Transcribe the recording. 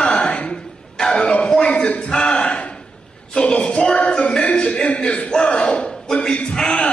At an appointed time. So the fourth dimension in this world would be time.